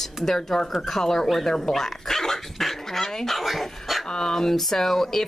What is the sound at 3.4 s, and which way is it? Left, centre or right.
Speech, centre.